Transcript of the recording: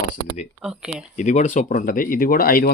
వస్తుంది ఇది. ఇది కూడా సూపర్ ఉంటది. ఇది కూడా ఐదు.